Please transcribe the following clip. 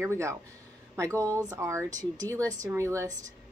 Here we go. My goals are to delist and relist.